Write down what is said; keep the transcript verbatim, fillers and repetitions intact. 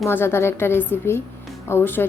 মজাদার একটা রেসিপি, অবশ্যই।